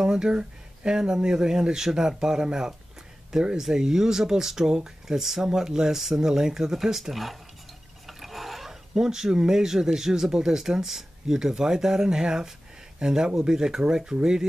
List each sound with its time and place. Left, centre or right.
0.0 s speech: centre
8.1 s a sound: centre
8.9 s speech: centre